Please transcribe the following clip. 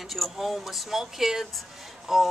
Into a home with small kids.